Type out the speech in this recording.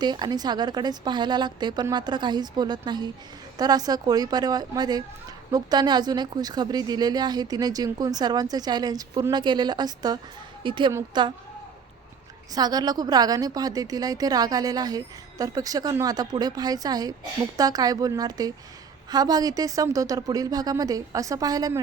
आणि सागरकडेच पाहायला लागते, पण मात्र काहीच बोलत नाही. तर असं कोळी परिवारामध्ये मुक्ताने अजून एक खुशखबरी दिलेली आहे. तिने जिंकून सर्वांचं चॅलेंज पूर्ण केलेलं असतं. इथे मुक्ता सागरला खूप रागाने पाहते, तिला इथे राग आलेला आहे. तर प्रेक्षकांनो, आता पुढे पाहायचं आहे मुक्ता काय बोलणार ते. हा भाग इथे संपतो. तर पुढील भागामध्ये असं पाहायला मिळेल.